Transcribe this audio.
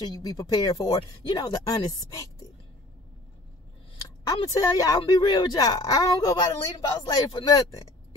Sure you be prepared for, you know, the unexpected. I'm gonna tell y'all, I'm gonna be real with y'all. I don't go by the leading boss lady for nothing.